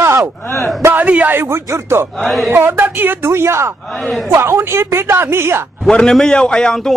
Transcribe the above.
Baadiyaa igu jirto oo dad iyo dunya ah, wax un ii bidhaamiya. Warnimiyow ayaantun.